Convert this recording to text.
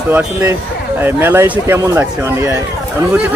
তো আসলে মেলায় এসে কেমন লাগছে, মানে অনুভূতি?